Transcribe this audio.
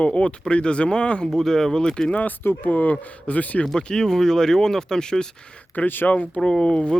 От прийде зима, буде великий наступ з усіх боків. Іларіонов там щось кричав про